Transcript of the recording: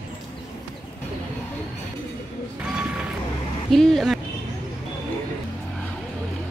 ಇಲ್ಲ.